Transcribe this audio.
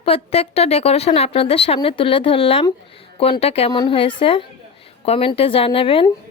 প্রত্যেকটা ডেকোরেশন আপনাদের সামনে তুলে ধরলাম, কোনটা কেমন হয়েছে কমেন্টে জানাবেন।